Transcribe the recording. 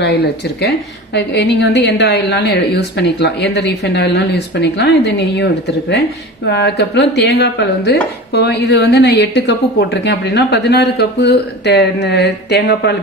Oil வச்சுருக்கேன். நீங்கள் வந்து எந்த ஆயில்னாலும் யூஸ் பண்ணிக்கலாம், எந்த ரீஃபைண்ட் ஆயில்னாலும் யூஸ் பண்ணிக்கலாம். இது நெய்யும் எடுத்துருக்கிறேன். அதுக்கப்புறம் தேங்காய் பால் வந்து இப்போ இது வந்து நான் 8 கப்பு போட்டிருக்கேன் அப்படின்னா 16 கப்பு தேங்காய் பால்.